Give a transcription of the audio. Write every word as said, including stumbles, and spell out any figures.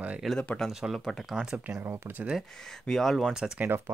எழுதப்பட்ட அந்த சொல்லப்பட்ட கான்செப்ட் எனக்கு ரொம்ப பிடிச்சது. We all want such kind of.